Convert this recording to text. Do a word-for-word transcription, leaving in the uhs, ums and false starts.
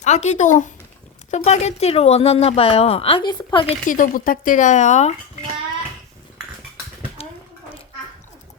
아기도 스파게티를 원하나 봐요. 아기 스파게티도 부탁드려요. 네.